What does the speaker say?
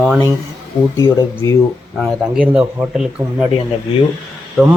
Morning ஊட்டியோட view, நாங்கள் தங்கியிருந்த ஹோட்டலுக்கு முன்னாடி அந்த வியூ ரொம்ப.